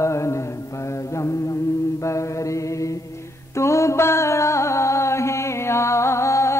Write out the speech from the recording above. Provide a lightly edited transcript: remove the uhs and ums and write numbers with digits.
पैगंबरी तू बड़ा है।